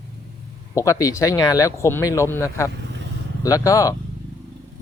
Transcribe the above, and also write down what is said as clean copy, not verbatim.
ปกติใช้งานแล้วคมไม่ล้มนะครับ แล้วก็